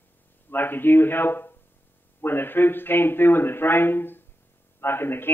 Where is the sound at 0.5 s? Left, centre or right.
Left.